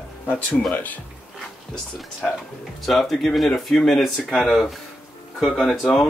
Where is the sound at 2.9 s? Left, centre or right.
Centre.